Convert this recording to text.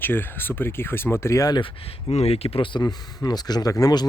Чи супер якихось матеріалів, ну, які просто, ну, скажімо так, неможливо.